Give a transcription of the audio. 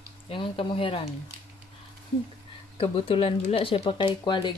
Jangan kamu heran. Kebetulan pula saya pakai kuali.